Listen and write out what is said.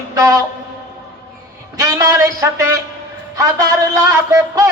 যে মালের সাথে হাজার লাখ।